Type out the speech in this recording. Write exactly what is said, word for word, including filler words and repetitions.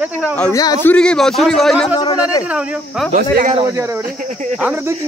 अब यहाँ सुरुकै भयो, सुरु भयो होइन। दस एघार बजी आएर भने हाम्रो दुई।